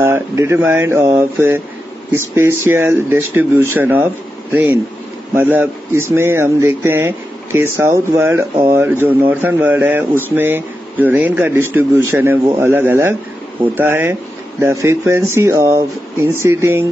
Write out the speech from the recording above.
Determined of spatial distribution of rain, मतलब इसमें हम देखते हैं कि साउथ वर्ल्ड और जो नॉर्थर्न वर्ल्ड है उसमें जो रेन का डिस्ट्रीब्यूशन है वो अलग अलग होता है। The frequency of inciting.